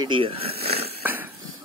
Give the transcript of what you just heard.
Dia.